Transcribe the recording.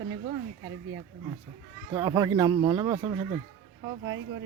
নিব, আমি তার বিয়া করবো। আচ্ছা, তো আপা কি নাম মনে আছে আমার সাথে? হ ভাই, ঘরে।